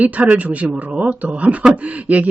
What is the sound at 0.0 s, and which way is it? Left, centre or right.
Speech, right.